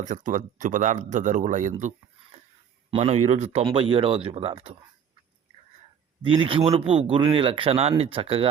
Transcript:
ద్విపదార్థ దరువుల యందు మనం ఈరోజు 97వ ద్విపదార్థం. దీనికి మునుపు గురుని లక్షణాన్ని చక్కగా